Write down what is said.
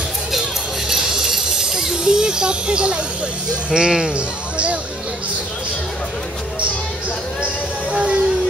Building এর top থেকে light পড়ছে। করে ওখানে।